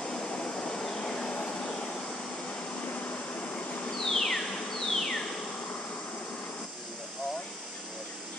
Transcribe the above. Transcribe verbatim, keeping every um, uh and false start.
(no speech)